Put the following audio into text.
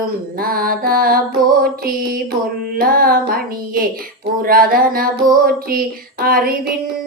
நாதா போற்றி, பொல்லாமணியே புராதன போற்றி, அறிவின்.